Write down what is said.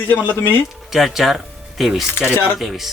म्हणलं तुम्ही? 4 4 23, 4 4 23.